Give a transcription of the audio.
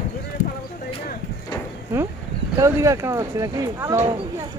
তাহলে ওদিকে কেন যাচ্ছি নাকি?